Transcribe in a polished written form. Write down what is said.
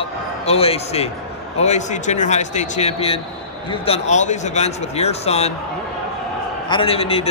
OAC. OAC Junior High State Champion. You've done all these events with your son. I don't even need to.